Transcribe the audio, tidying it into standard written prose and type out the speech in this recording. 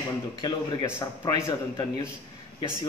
ಒಂದು ಕೆಲವೊಬ್ಬರಿಗೆ ಸರ್ಪ್ರೈಸ್ ಆದಂಥ ನ್ಯೂಸ್. ಎಸ್.